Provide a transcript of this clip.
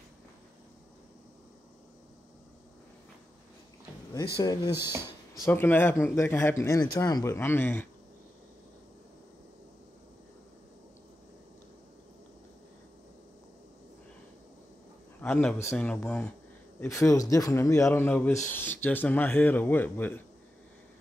They said it's something that can happen anytime, but I mean, I never seen no broom. It feels different to me. I don't know if it's just in my head or what, but.